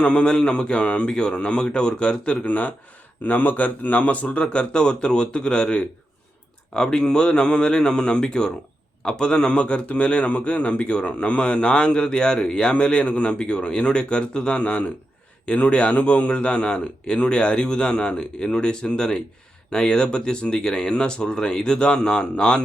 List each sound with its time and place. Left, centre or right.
0.0 s a man's voice: centre
2.5 s speech: left
4.4 s a man's voice: centre